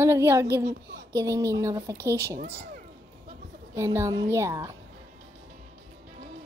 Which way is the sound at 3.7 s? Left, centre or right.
Centre.